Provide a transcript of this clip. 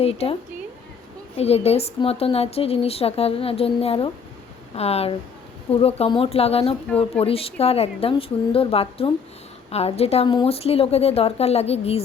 এইটা এই যে ডেস্ক মতন আছে জিনিস রাখার জন্য আরও, আর পুরো কমোড লাগানো, পরিষ্কার একদম সুন্দর বাথরুম। আর যেটা মোস্টলি লোকেদের দরকার লাগে।